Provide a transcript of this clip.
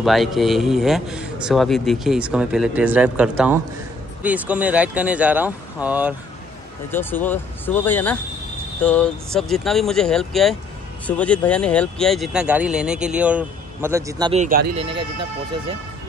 Bike है यही है। सो अभी देखिए इसको मैं पहले टेस्ट ड्राइव करता हूँ। अभी इसको मैं राइड करने जा रहा हूँ। और जो सुबह सुबह भैया ना, तो सब जितना भी मुझे हेल्प किया है शुभजीत भैया ने हेल्प किया है जितना गाड़ी लेने के लिए, और मतलब जितना भी गाड़ी लेने का जितना प्रोसेस है।